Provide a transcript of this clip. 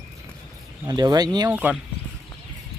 เดี๋ยวแวะเยี่ยวก่อน